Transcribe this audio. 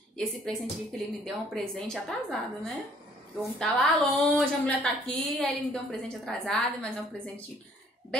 E esse presente aqui que ele me deu é um presente atrasado, né? O homem tá lá longe, a mulher tá aqui, aí ele me deu um presente atrasado, mas é um presente bem